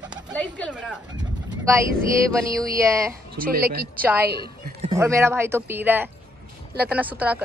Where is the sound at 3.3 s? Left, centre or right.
Right.